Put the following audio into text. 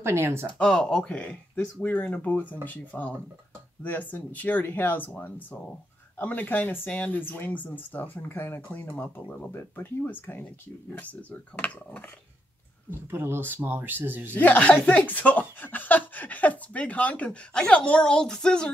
Bonanza. Oh, okay. This, we were in a booth and she found this, and she already has one, so I'm going to kind of sand his wings and stuff and kind of clean him up a little bit. But he was kind of cute. Your scissor comes out. You can put a little smaller scissors in. Yeah, I think so. That's big honking. I got more old scissors.